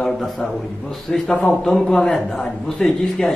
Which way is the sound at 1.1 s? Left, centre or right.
Centre.